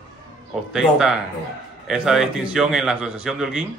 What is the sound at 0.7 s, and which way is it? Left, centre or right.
Speech, centre.